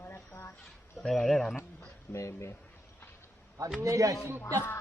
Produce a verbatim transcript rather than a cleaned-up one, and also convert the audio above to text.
Bye bye ra na. Me me.